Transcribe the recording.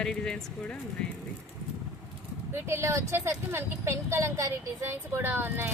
Designs కూడా ఉన్నాయండి. వీటిల్లో వచ్చేసరికి మనకి పెన్ కలంకారీ డిజైన్స్ కూడా ఉన్నాయి.